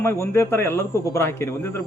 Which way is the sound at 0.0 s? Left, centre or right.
Centre.